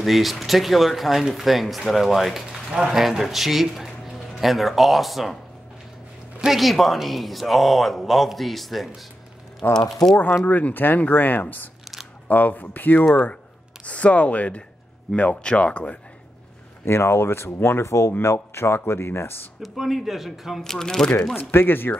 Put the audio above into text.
These particular kind of things that I like, and they're cheap, and they're awesome. Biggie Bunnies! Oh, I love these things. 410 grams of pure, solid milk chocolate in all of its wonderful milk chocolatiness. The bunny doesn't come for another Look at it, it's big as your